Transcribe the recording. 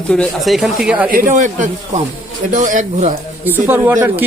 আচ্ছা, এখান থেকে এটাও একটা পাম্প, এটাও এক ঘোড়া। Super water.